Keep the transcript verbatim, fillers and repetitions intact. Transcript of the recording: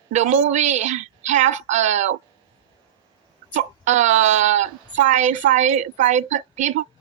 The movie have uh, f- uh five five five people.